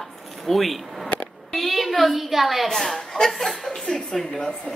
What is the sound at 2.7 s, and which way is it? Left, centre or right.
A woman's voice, centre.